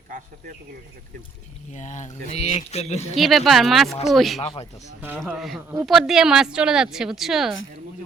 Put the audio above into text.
কি ব্যাপার, মাছ কই? উপর দিয়ে মাছ চলে যাচ্ছে, বুঝছো?